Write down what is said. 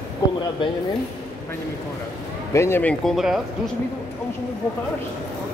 Konrad Benjamin. Benjamin Konrad. Benjamin Konrad. Doen ze het niet andersom in het Hongaars?